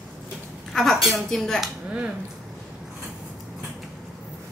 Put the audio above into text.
เอาผักจิ้มน้ำจิ้มด้วย อืม